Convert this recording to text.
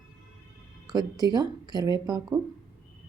కొద్దిగా కరివేపాకు.